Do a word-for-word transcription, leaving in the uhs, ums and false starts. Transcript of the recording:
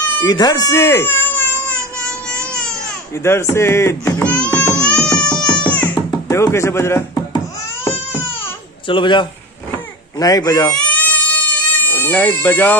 इधर से, इधर से, देखो कैसे बज रहा है। चलो बजाओ, नहीं बजाओ, नहीं बजाओ।